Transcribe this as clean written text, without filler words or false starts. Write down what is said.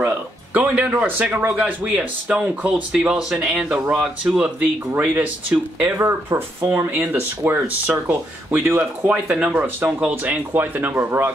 Row. Going down to our second row, guys, we have Stone Cold Steve Austin and The Rock, two of the greatest to ever perform in the squared circle. We do have quite the number of Stone Colds and quite the number of Rocks.